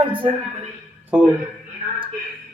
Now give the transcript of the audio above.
हो.